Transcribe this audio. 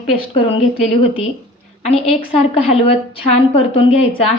Paste करून घेतलेली होती आणि एकसारखं हलवत छान परतून घ्यायचं आहे.